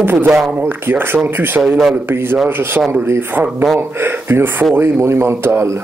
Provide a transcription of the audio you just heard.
Groupes d'arbres qui accentuent çà et là le paysage semblent les fragments d'une forêt monumentale.